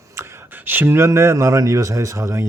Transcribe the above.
10년 내에 나는 이 회사의 사장이.